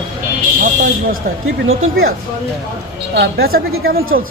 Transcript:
27 বস্তা। কি নতুন পেঁয়াজ? বেচা বিক্রি কেমন চলছে?